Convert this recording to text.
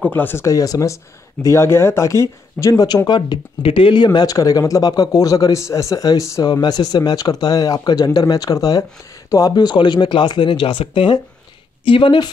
Classes का ये SMS दिया गया है ताकि जिन बच्चों का डिटेल ये मैच करेगा, मतलब आपका कोर्स अगर इस मैसेज से मैच करता है, आपका जेंडर मैच करता है, तो आप भी उस कॉलेज में क्लास लेने जा सकते हैं। Even if